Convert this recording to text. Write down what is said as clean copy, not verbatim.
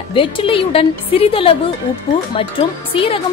வெற்றிலையுடன் சிறிதளவு உப்பு மற்றும் சீரகம்.